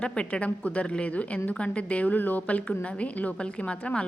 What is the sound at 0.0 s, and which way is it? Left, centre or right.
A woman's voice, left.